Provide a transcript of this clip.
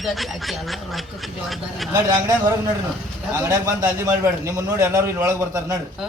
ಆಕಿ ಎಲ್ಲ ರೊಕ್ಕಕ್ಕೆ ಜವಾಬ್ದಾರಿ. ನಡ್ರಿ, ಅಂಗಡ್ಯಾಗ ಹೊರಗೆ ನಡ್ರಿ ನೀವು. ಅಂಗಡ್ಯಾಗ ಬಂದು ಅಲ್ಲಿ ಮಾಡಬೇಡ್ರಿ. ನಿಮ್ಮನ್ನ ನೋಡಿ ಎಲ್ಲರೂ ಇಲ್ಲಿ ಒಳಗೆ ಬರ್ತಾರೆ, ನಡ್ರಿ.